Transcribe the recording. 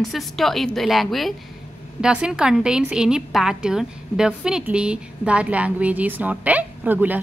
If the language doesn't contains any pattern, definitely that language is not a regular.